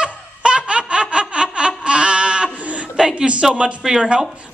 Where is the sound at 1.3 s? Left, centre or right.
Right.